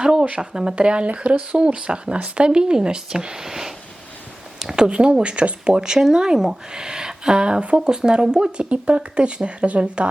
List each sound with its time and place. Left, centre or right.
0.0 s speech: centre
4.7 s speech: right
8.7 s speech: right